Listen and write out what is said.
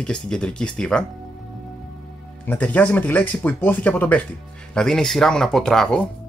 Στην κεντρική στίβα να ταιριάζει με τη λέξη που ειπώθηκε από τον παίχτη. Δηλαδή είναι η σειρά μου να πω τράγο.